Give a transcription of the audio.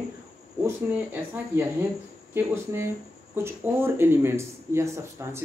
उसने ऐसा किया है कि उसने कुछ और एलिमेंट्स या सब्सटेंसेस।